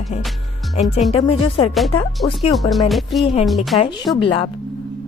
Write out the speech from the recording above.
है। And centre में जो सर्कल था उसके ऊपर मैंने फ्री हैंड लिखा है शुभ लाभ।